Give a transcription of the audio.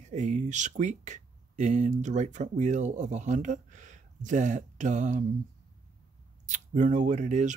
A squeak in the right front wheel of a Honda that we don't know what it is.